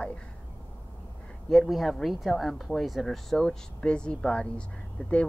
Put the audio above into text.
Yet we have retail employees that are such busybodies that they